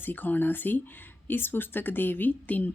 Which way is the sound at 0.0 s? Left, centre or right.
Left.